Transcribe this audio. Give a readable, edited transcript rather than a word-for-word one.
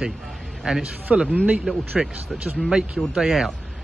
And it's full of neat little tricks that just make your day out.